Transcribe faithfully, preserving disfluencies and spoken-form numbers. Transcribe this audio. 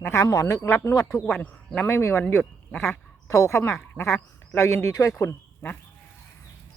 นะคะ หมอนึกรับนวดทุกวันนะไม่มีวันหยุดนะคะ โทรเข้ามานะคะ เรายินดีช่วยคุณนะ